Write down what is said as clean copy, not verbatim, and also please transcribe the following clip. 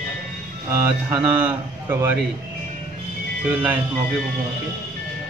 थाना प्रभारी civil lines मौके पर पहुँचे।